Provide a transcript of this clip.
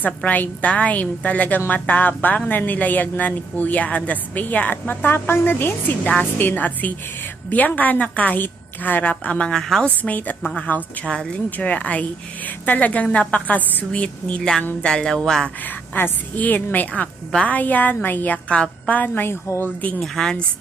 Sa prime time, talagang matapang na nilayag na ni Kuya ang DustBia at matapang na din si Dustin at si Bianca na kahit harap ang mga housemate at mga house challenger ay talagang napaka-sweet nilang dalawa. As in, may akbayan, may yakapan, may holding hands.